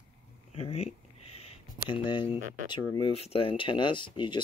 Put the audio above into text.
Alright, and then to remove the antennas, you just